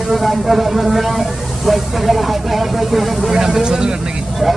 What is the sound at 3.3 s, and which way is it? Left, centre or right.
Speech, centre.